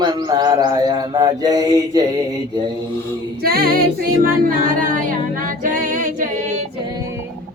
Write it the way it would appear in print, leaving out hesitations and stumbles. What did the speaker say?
నారాయణ జై జై జై. జై శ్రీమన్నారాయణ జై జై జై.